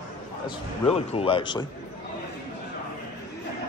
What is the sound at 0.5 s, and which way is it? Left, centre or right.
A man's voice, centre.